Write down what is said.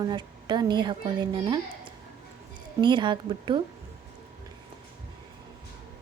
ಅಷ್ಟು ನೀರು ಹಾಕ್ಕೊಂಡೀನಿ ನಾನು. ನೀರು ಹಾಕಿಬಿಟ್ಟು.